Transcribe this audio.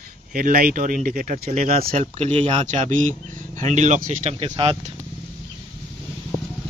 Headlight और indicator चलेगा। Self के लिए यहाँ चाबी, handle lock system के साथ।